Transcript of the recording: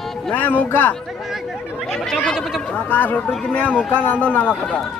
Ne muka. Ka sutu me muka nando nama kata.